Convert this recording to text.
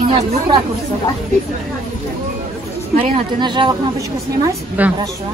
Меня с двух ракурсов. Марина, ты нажала кнопочку снимать? Да. Хорошо.